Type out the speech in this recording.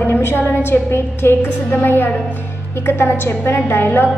నిమిషాలని చెప్పి టేక్ సిద్ధమయ్యాడు. ఇక తను చెప్పిన డైలాగ్.